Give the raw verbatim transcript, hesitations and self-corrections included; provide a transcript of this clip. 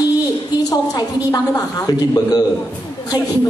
ที่พี่โชคชัยที่นี่บ้างหรือเปล่าคะ เคยกินเบอร์เกอร์ เคยกิน